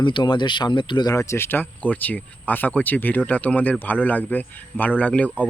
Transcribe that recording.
আমি তোমাদের সামনে তুলে ধরার চেষ্টা করছি। আশা করছি ভিডিওটা তোমাদের ভালো লাগবে। ভালো লাগলে।